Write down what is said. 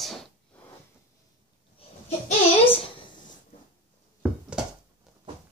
It is.